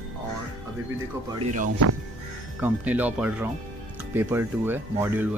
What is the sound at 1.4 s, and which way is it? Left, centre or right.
Speech, right.